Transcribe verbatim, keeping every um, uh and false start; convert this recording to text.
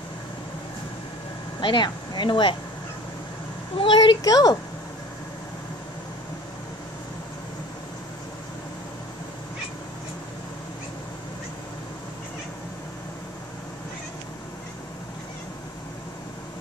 Lay down. You're in the way. Where'd it go?